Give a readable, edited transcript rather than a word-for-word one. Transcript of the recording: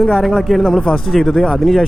കാര്യങ്ങളൊക്കെയാണ് നമ്മൾ ഫസ്റ്റ് ചെയ്തത്. അതിനുശേഷം.